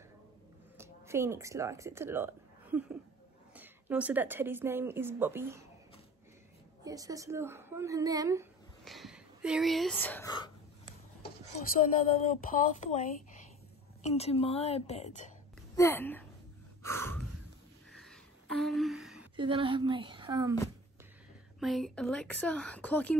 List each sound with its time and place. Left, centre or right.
0.7 s a woman's voice: centre
6.8 s a woman's voice: centre
11.6 s a woman's voice: left
15.7 s a sound: centre
19.3 s a woman's voice: centre
21.5 s speech: centre